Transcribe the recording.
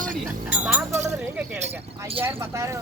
நான் சொல்றது நீங்க கேளுங்க. 5000 10,000.